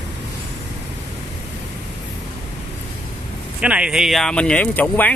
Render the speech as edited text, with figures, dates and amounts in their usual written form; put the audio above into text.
Cái này thì mình nghĩ ông chủ bán.